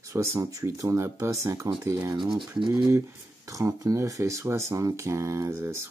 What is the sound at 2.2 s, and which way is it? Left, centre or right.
Speech, right.